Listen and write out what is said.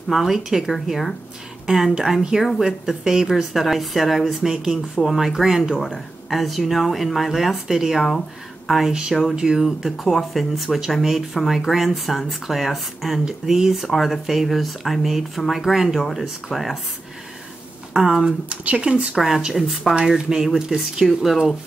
Molly Tigger here, and I'm here with the favors that I said I was making for my granddaughter. As you know, in my last video, I showed you the coffins which I made for my grandson's class, and these are the favors I made for my granddaughter's class. Chicken Scratch inspired me with this cute little